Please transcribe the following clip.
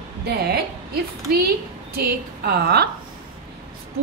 That if we take a spoon.